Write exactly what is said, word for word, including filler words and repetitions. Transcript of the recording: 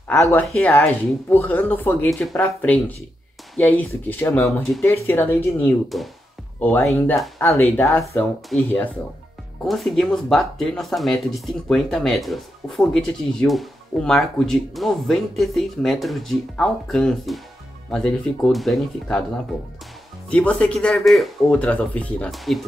A água reage empurrando o foguete para frente. E é isso que chamamos de terceira lei de Newton, ou ainda a lei da ação e reação. Conseguimos bater nossa meta de cinquenta metros. O foguete atingiu o marco de noventa e seis metros de alcance, mas ele ficou danificado na ponta. Se você quiser ver outras oficinas e